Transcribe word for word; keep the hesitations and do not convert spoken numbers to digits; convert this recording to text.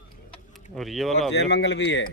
और ये वाला जयमंगल भी है।